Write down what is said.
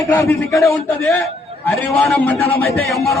Office ఇక్కడే ఉంటది. హరివాణం మండలం అయితే ఎంఆర్ఓ.